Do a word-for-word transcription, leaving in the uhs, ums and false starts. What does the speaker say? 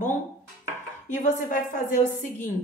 Bom? E você vai fazer o seguinte.